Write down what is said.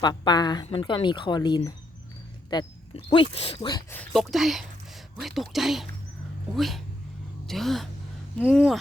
ประปา มันก็มีคลอรีน แต่อุ้ยอุ้ยตกใจอุ้ยตกใจ อุ้ย เจอ งู